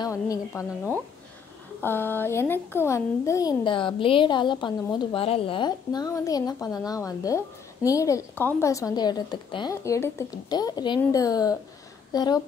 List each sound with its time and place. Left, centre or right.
0.0 s a child's voice: centre
1.8 s a child's voice: centre